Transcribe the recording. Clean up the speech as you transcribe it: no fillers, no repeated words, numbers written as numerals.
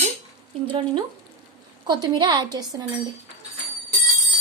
ఇందులో నేను కొత్తిమీర యాడ్ చేస్తున్నానండి.